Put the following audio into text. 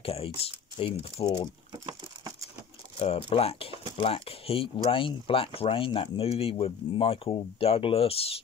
Decades, even before Black Rain, that movie with Michael Douglas.